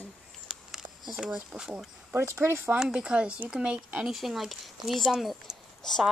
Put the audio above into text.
As it was before. But it's pretty fun because you can make anything, like these on the side.